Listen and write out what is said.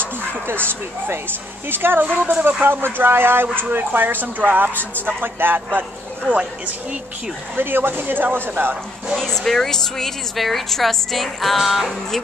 Look at his sweet face. He's got a little bit of a problem with dry eye, which will require some drops and stuff like that, but boy, is he cute. Lydia, what can you tell us about him? He's very sweet. He's very trusting. He